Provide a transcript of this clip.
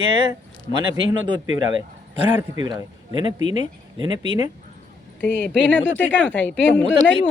કે મને ભીંસનું દૂધ પીવરાવે, ધરારથી પીવરાવે, લેને પીને, લેને પીને. તે ભીના દૂધ કામ થાય? ભીનું દૂધ.